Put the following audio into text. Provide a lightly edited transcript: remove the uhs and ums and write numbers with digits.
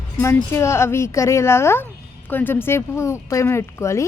మంచిగా అవి కరిగేలాగా కొంచెం సేపు పొయ్యి మీద పెట్టుకోవాలి.